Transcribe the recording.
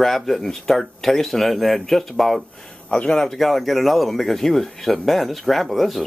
Grabbed it and started tasting it, and it just about, I was going to have to go out and get another one because he said, man, this Grandpa, this is